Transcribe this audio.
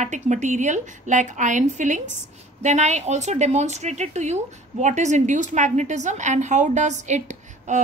Material like iron fillings. Then I also demonstrated to you what is induced magnetism and how does it